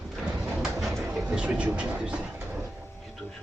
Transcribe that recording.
Якнайшвидше очистився. І то.